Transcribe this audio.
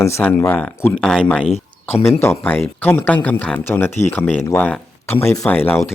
สั้นๆว่าคุณอายไหม คอมเมนต์ต่อไปเข้ามาตั้งคำถามเจ้าหน้าที่เขมรว่าทำไมฝ่ายเราถึง